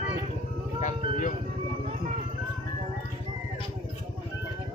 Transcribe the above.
Ikan duyung.